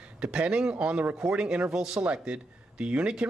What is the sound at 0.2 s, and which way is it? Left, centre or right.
Speech, centre.